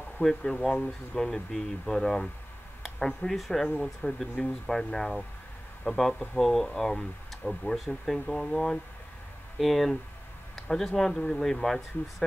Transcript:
Quick or long this is going to be, but I'm pretty sure everyone's heard the news by now about the whole abortion thing going on, and I just wanted to relay my 2 cents.